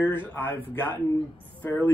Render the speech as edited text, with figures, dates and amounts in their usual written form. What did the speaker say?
I've gotten fairly